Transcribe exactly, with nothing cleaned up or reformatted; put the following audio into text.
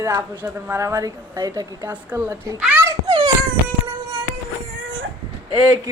আপুর সাথে মারামারি করলা, এটা কি কাজ করলা ঠিক? এ কি?